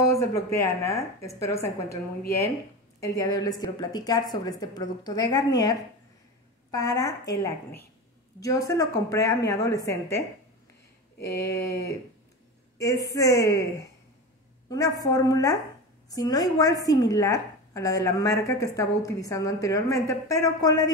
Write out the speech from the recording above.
Del blog de Ana, espero se encuentren muy bien. El día de hoy les quiero platicar sobre este producto de Garnier para el acné. Yo se lo compré a mi adolescente. Es una fórmula, si no igual, similar a la de la marca que estaba utilizando anteriormente, pero con la